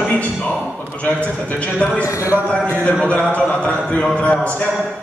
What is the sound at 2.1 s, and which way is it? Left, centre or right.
Speech, left.